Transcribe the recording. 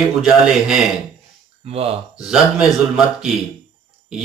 उजाले हैं। वाह। ज़द में जुल्मत की।